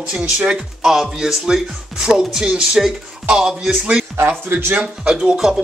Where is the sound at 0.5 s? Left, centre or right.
Centre.